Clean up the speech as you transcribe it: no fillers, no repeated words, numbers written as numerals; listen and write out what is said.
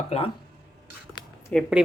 பார்க்கலாம் எப்படி.